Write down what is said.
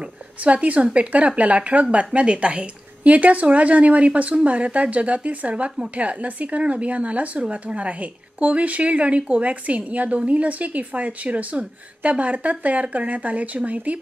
स्वाती सोनपेठकर आपल्याला ठळक बातम्या देत आहे. येत्या 16 जानेवारीपासून भारतात जगातील सर्वात मोठ्या लसीकरण अभियानाला सुरुवात होणार आहे. कोविशिल्ड आणि कोवॅक्सिन या दोन्ही लसी किफायतशीर असून त्या भारतात तयार करण्यात आल्याची माहिती.